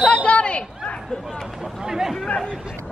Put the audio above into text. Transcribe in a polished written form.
On, Donnie!